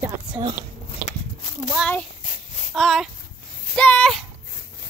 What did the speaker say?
So why are there?